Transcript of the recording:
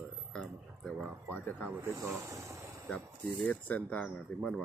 ข้ามแต่ว่ากว่าจะข้ามไปถึงก็ จับ GPS เส้นทางที่มันว่า